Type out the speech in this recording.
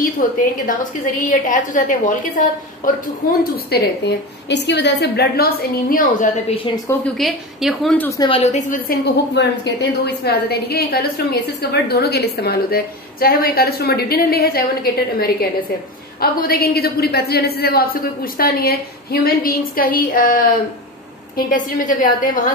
होते हैं, इनके दांतों के जरिए ये अटैच हो जाते हैं वॉल के साथ और खून चूसते रहते हैं। इसकी वजह से blood loss anaemia हो जाता है पेशेंट्स को, क्योंकि ये खून चूसने वाले होते हैं, इस वजह से इनको हुक वर्म्स कहते हैं। दो इसमें आ जाते हैं, ठीक है। एंकाइलोस्टोमियासिस का वर्ड दोनों के लिए इस्तेमाल होता है, चाहे वो एंकाइलोस्टोमा ड्यूडेनले है, चाहे वो निकेटर अमेरिकेनस है। आपको पता है कि इनकी जो पूरी पैथोजेनेसिस है वो आपसे कोई पूछता नहीं है। ह्यूमन बींग्स का ही इंटेस्टाइन में जब आते हैं वहां।